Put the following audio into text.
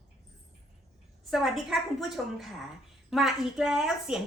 สวัสดีค่ะคุณผู้ชมค่ะ มาอีกแล้วเสียง